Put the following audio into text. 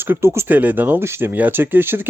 49 TL'den alış işlemi gerçekleştirirken.